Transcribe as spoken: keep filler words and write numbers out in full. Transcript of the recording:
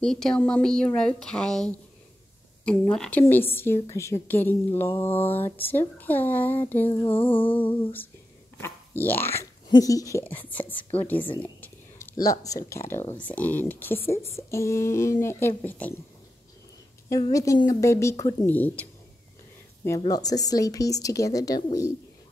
You tell Mummy you're okay and not to miss you 'cause you're getting lots of cuddles. Yeah, yes, that's good, isn't it? Lots of cuddles and kisses and everything. Everything a baby could need. We have lots of sleepies together, don't we?